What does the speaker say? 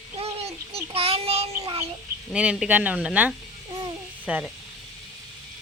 నేను ఇంటికాడనే ఉండనా? సరే.